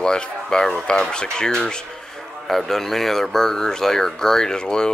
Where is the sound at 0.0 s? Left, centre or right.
Centre.